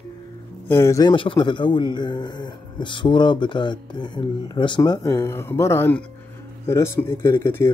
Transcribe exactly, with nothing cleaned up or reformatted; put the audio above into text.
آه، زي ما شفنا في الأول آه، الصورة بتاعت الرسمة آه، عبارة عن رسم كاريكاتير.